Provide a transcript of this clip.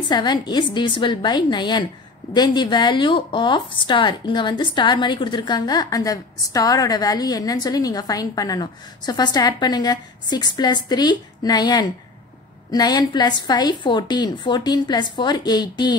7 is divisible by 9. Then the value of star. இங்க வந்து star மாதிரி கொடுத்துருக்காங்க. அந்த ஸ்டாரோட வேல்யூ என்னன்னு சொல்லி நீங்க ஃபைண்ட் பண்ணணும். So first add பண்ணுங்க. 6 plus 3 9, 9 plus 5 14, 14 plus 4 18.